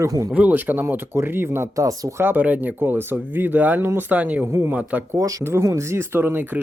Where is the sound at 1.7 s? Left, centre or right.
Right.